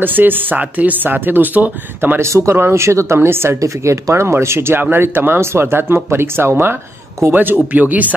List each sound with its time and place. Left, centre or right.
0.0 s speech: right
2.1 s speech: right